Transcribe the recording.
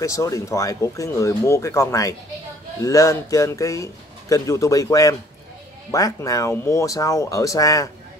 Cái số điện thoại của cái người mua cái con này lên trên cái kênh YouTube của em. Bác nào mua sau ở xa.